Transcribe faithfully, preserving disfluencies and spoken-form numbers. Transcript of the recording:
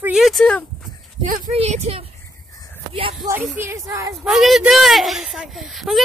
For YouTube. Do it for YouTube. If you have bloody feet, it's not as bad. I'm gonna do it. I'm gonna.